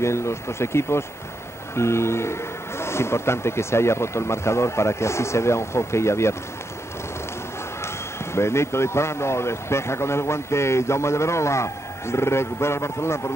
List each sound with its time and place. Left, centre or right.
0.0 s a man's voice: left
7.8 s a man's voice: left